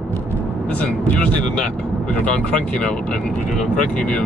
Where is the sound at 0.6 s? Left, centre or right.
Left.